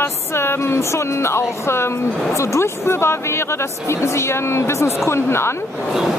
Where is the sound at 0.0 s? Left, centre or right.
Left.